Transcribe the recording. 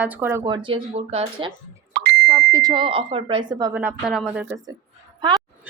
কাজ করা গর্জিয়াস বোরকা আছে। সব কিছু অফার প্রাইসে পাবেন আপনারা আমাদের কাছে।